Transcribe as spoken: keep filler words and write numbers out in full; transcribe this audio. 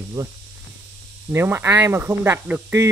Luôn. Nếu mà ai mà không đặt được kỳ.